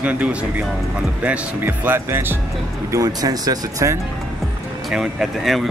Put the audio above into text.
Gonna do is gonna be on the bench. It's gonna be a flat bench. We're doing 10 sets of 10, and at the end we're